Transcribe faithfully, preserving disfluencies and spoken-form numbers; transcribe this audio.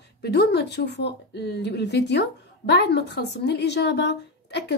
بدون ما تشوفوا الفيديو. بعد ما تخلصوا من الإجابة تأكدوا.